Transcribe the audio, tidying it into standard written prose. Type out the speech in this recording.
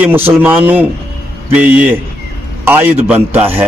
मुसलमानों पे ये आयद बनता है।